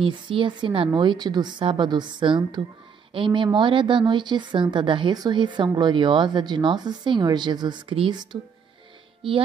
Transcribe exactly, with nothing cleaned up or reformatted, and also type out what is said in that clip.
Inicia-se na noite do Sábado Santo, em memória da Noite Santa da Ressurreição Gloriosa de Nosso Senhor Jesus Cristo e